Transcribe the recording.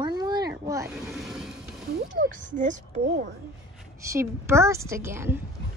One or what? Who looks this born? She birthed again.